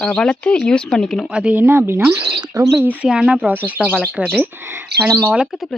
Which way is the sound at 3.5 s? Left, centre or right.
Right.